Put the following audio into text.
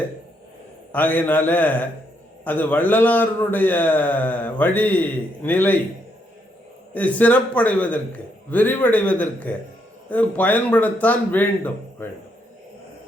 ஆகையினால அது வள்ளலாருடைய வழி நிலை சிறப்படைவதற்கு, விரிவடைவதற்கு பயன்படத்தான் வேண்டும்.